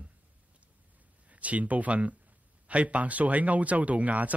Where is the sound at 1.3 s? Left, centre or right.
Right.